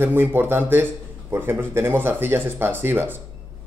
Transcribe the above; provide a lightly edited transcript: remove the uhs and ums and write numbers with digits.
Ser muy importantes, por ejemplo, si tenemos arcillas expansivas.